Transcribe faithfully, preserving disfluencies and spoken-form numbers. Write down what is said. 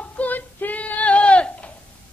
끝에.